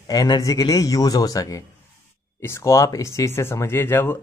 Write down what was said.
Energy के लिए use हो सके। इसको आप इस चीज से समझिए, जब